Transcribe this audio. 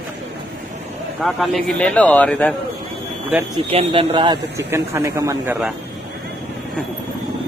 का लेगी ले लो। और इधर चिकन बन रहा है तो चिकन खाने का मन कर रहा है।